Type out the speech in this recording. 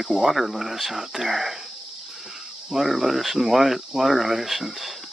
Water lettuce out there. Water lettuce and water hyacinths.